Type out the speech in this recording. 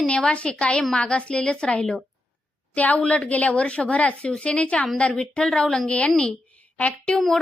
नेवासे कायम मागासलेलंच राहिलं. त्याउलट गेल्या वर्षभरात शिवसेनेचे आमदार विठ्ठलराव लंघे यांनी ॲक्टिव्ह मोड.